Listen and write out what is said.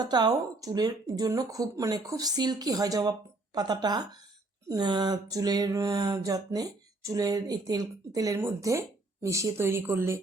পাতাটাও চুলের জন্য খুব মানে খুব সিল্কি হয় জবা পাতাটা চুলের যত্নে, চুলের এই তেলের মধ্যে মিশিয়ে তৈরি করলে।